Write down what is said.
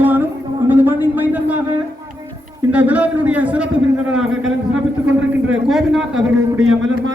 நமது மண்ணின் மைந்தமாக இந்த விழாவினுடைய சிறப்பு விருந்தினராக கலந்து சிறப்பித்துக் கொண்டிருக்கின்ற கோபிநாத் அவர்களுடைய மலர்.